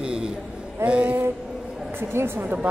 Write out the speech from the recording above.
Ξεκίνησα με τον